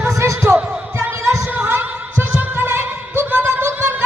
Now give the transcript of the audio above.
শ্রেষ্ঠ, যা নিদর্শন হয় শৈশবকালে দুধমাতা দুধ পান।